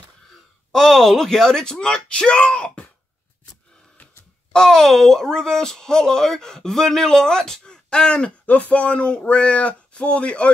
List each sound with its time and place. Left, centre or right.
0.7 s speech: centre
4.5 s speech: centre